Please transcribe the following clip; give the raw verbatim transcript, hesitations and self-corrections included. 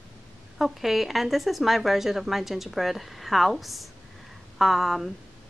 Okay, and this is my version of my gingerbread house. Um,